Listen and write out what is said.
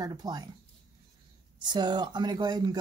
Applying. So I'm going to go ahead and go.